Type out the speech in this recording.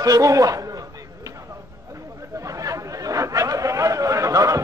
روح.